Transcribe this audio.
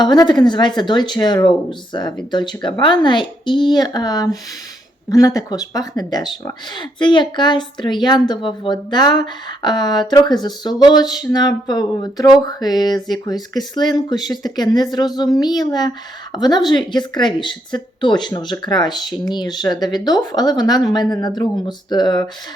Вона таки називається Dolce Rose від Dolce Gabbana, і вона також пахне дешево. Це якась трояндова вода, трохи засолочена, трохи з якоюсь кислинкою, щось таке незрозуміле. Вона вже яскравіша, це точно вже краще, ніж Davidoff, але вона у мене на другому.